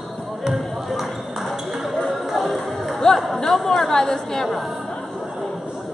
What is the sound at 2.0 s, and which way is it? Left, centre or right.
Music, centre.